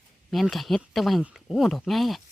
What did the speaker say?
แม่นค่ะเห็ดแต่ว่าโอ้ดอกใหญ่ค่ะ